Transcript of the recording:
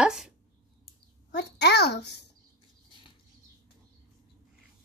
What else?